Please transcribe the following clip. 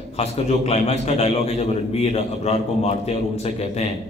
खासकर जो क्लाइमैक्स का डायलॉग है जब रणबीर अबरार को मारते हैं और उनसे कहते हैं।